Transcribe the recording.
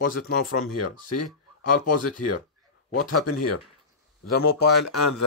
Pause it now from here. See? I'll pause it here. What happened here? The mobile and the